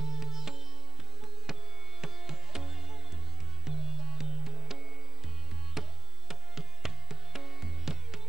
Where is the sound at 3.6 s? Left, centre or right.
Centre.